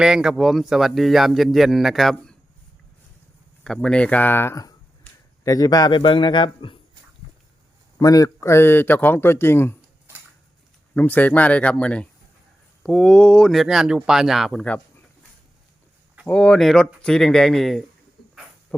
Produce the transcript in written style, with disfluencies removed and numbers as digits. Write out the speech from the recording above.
แลงครับผม สวัสดียามเย็นๆ นะครับ ครับ มื้อนี้ก็เดี๋ยวสิพาไปเบิ่งนะครับ มื้อนี้ไอ้เจ้าของตัวจริง หนุ่มเสกมาเลยครับมื้อนี้ ผู้เฮ็ดงานอยู่ป่าหญ้าพุ้นครับ โอ้ นี่รถสีแดงๆ นี่